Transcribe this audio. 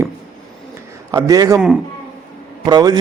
അദ്ദേഹം.